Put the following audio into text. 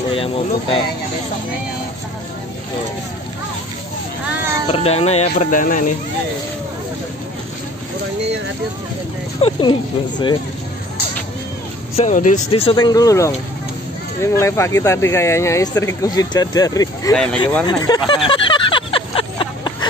Yang mau buka. Tuh. Perdana ya, perdana nih. Orangnya yang hadir. Ini bosnya. Saya di syuting dulu dong. Ini mulai pagi tadi kayaknya istriku bidadari. Lain lagi warnanya, Pak.